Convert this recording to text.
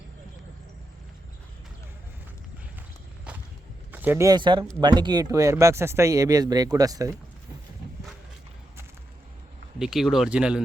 ZDI sir. బండికి 2 air bags వస్తాయి, ABS brake కూడా వస్తుంది. డిక్కీ కూడా ఒరిజినల్ ఉంది.